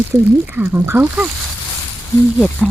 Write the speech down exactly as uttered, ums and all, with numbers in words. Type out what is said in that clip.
เจอนี่ขาของเขาค่ะ มีเห็ดอะไร